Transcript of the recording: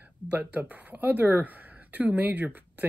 But the other two major things.